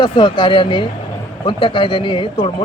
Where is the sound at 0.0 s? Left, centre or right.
Centre.